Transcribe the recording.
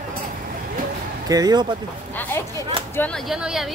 ¿Qué dijo, Pati? Ah, es que yo no había visto.